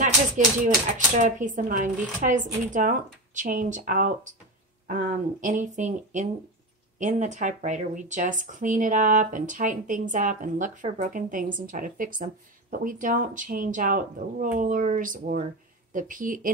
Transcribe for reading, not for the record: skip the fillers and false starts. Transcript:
That just gives you an extra peace of mind because we don't change out anything in the typewriter. We just clean it up and tighten things up and look for broken things and try to fix them. But we don't change out the rollers or the